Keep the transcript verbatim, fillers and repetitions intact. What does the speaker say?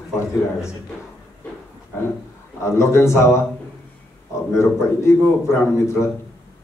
फर्किरहेको छ होइन। लोकेन सावा मेरो पहिलेको पुरानो मित्र।